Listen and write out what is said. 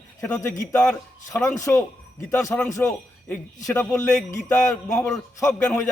সেটা হচ্ছে গীতার সারাংশ। গীতার সারাংশ, সেটা পড়লে গীতা, মহাভারত সব জ্ঞান হয়ে যায়।